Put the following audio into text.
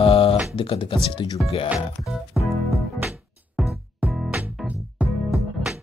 dekat-dekat situ juga.